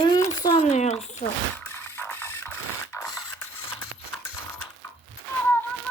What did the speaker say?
Mi sanıyorsun?